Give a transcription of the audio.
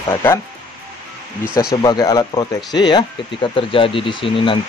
Katakan bisa sebagai alat proteksi ya ketika terjadi di sini nanti.